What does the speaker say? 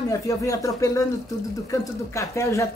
Minha filha, eu venho atropelando tudo do canto do café, eu já